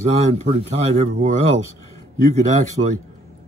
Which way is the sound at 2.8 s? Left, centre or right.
Right.